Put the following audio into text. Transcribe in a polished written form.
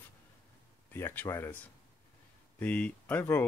the actuators. The overall